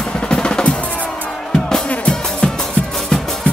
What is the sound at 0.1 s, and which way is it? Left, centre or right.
Drum, centre.